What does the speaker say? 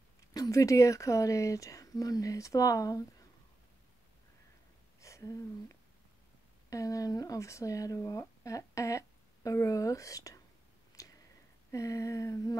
Video recorded Monday's vlog. So, and then obviously I had a roast.